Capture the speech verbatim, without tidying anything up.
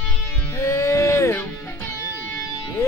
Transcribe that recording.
Hey.